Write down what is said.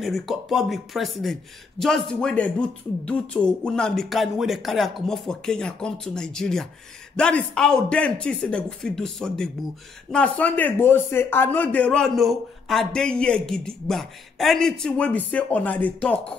Republic president, just the way they do to Nnamdi Kanu, wey they carry am comot for Kenya come to Nigeria. That is how dem think say they go fit do Sunday Igboho. Now Sunday Igboho say, I no dey run no, I dey here gidigba. Anything wey be say una dey talk.